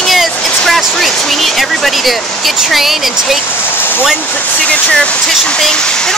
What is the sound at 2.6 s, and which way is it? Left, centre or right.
Speech, centre.